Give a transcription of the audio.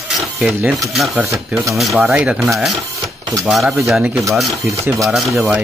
Page length उतना कर सकते हो। तो हमें 12 ही रखना है। तो 12 पे जाने के बाद फिर से 12 पे जब आए।